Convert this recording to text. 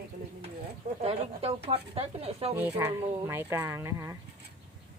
นี่ค่ะ ไม้กลางนะคะ